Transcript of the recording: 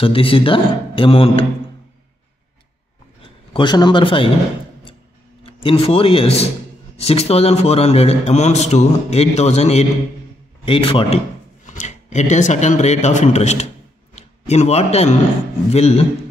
So this is the amount. Question number 5. In 4 years, 6,400 amounts to 8,840 at a certain rate of interest. In what time will